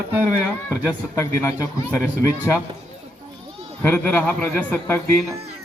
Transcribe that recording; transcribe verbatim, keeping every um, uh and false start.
तर वेळा प्रजासत्ताक दिनाच्या खूप साऱ्या शुभेच्छा. खरं तर हा प्रजासत्ताक दिन.